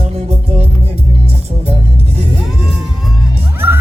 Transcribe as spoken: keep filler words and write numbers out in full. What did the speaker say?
아무것도 없는 잡초라는.